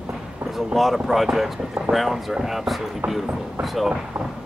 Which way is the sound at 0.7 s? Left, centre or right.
Centre.